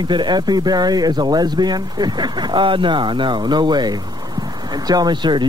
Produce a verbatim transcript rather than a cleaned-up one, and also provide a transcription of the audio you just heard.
That Effie Berry is a lesbian? Uh, no, no, no way. And tell me, sir, do